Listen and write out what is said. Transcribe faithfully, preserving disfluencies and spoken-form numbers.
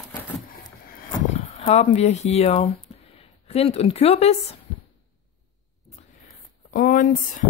Haben wir hier Rind und Kürbis. Und